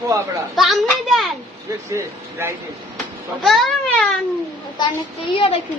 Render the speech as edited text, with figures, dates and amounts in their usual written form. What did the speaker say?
তো আপনি দেন। তার নিচে ইয়ে রাখি।